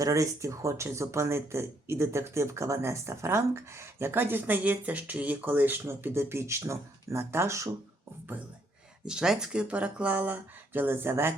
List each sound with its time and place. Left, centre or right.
0.0 s speech: right
9.0 s speech: centre; by 11.3 s right